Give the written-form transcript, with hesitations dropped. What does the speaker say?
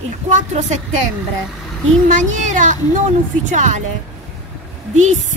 Il 4 settembre, in maniera non ufficiale, disse.